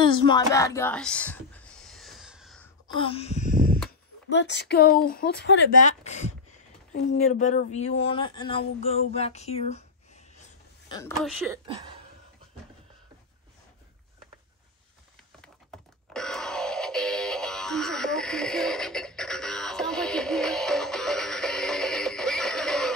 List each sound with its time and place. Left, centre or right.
0.0 s a sound: centre
3.0 s wail: left
4.3 s speech: left
5.9 s wail: left
7.1 s speech: left
11.0 s speech: centre
11.3 s speech: centre
15.4 s computer keyboard: centre